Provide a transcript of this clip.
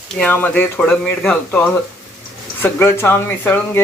यामध्ये थोडं मीठ घालतो आहोत. सगळं छान मिसळून घ्या.